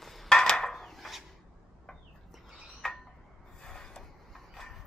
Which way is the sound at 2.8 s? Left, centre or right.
Centre.